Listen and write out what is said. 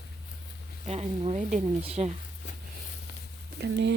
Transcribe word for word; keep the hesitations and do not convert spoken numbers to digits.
Kain, ready na ni siya. Kani.